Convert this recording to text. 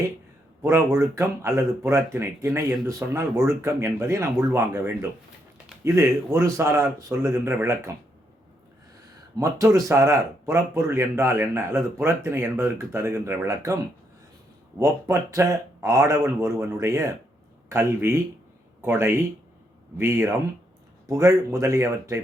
புற ஒழுக்கம் அல்லது புறத்திணை, திணை என்று சொன்னால் ஒழுக்கம் என்பதை நாம் உள்வாங்க வேண்டும். இது ஒரு சாரார் சொல்லுகின்ற விளக்கம். மற்றொரு சாரார் புறப்பொருள் என்றால் என்ன அல்லது புறத்திணை என்பதற்கு தருகின்ற விளக்கம், ஒப்பற்ற ஆடவன் ஒருவனுடைய கல்வி, கொடை, வீரம், புகழ் முதலியவற்றை.